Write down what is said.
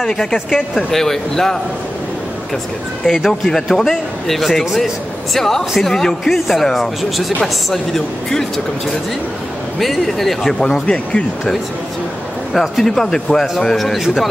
Avec la casquette. Eh ouais, la casquette. Et donc il va tourner. Et il va tourner. C'est rare. C'est une vidéo culte alors. Je ne sais pas si ce sera une vidéo culte, comme tu l'as dit, mais elle est rare. Je prononce bien culte. Oui, c'est Alors tu nous parles de quoi? Alors aujourd'hui, je vous parle